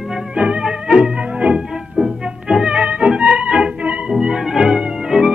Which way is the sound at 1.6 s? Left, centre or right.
Centre.